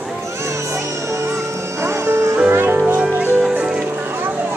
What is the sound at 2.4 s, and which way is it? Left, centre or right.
Music, right.